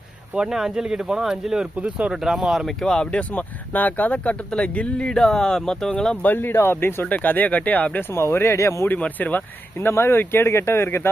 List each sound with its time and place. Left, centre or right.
0.3 s speech: centre
1.8 s speech: right
2.2 s speech: centre
2.6 s speech: centre
3.1 s speech: left
6.2 s speech: left
7.1 s speech: left
8.1 s speech: left
9.0 s speech: left
9.9 s speech: left